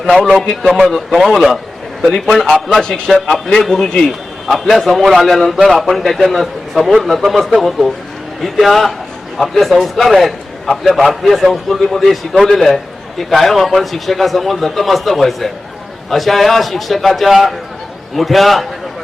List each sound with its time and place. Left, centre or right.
0.3 s a man's voice: centre
0.8 s a man's voice: centre
2.1 s a man's voice: centre
2.4 s a man's voice: centre